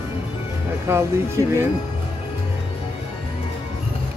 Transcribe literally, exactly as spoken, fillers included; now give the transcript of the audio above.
Ha, kaldı iki bin.